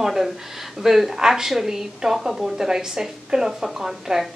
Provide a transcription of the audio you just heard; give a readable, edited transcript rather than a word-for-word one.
Model will actually talk about the life cycle of a contract.